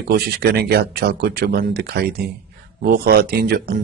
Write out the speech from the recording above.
कोशिश करें कि आप चाको चौबंद दिखाई दें। वो ख़वातीन जो।